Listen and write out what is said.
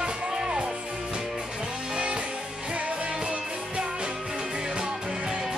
Lost. They didn't care, they were just dying to get off. And it